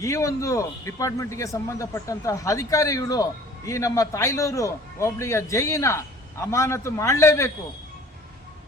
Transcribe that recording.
ಈ ಒಂದು ಡಿಪಾರ್ಟ್ಮೆಂಟ್ಗೆ ಸಂಬಂಧಪಟ್ಟಂತಹ ಅಧಿಕಾರಿಗಳು ಈ ನಮ್ಮ ತಾಯಲೂರು ಹೋಬಳಿಯ ಜೈನ ಅಮಾನತು ಮಾಡಲೇಬೇಕು.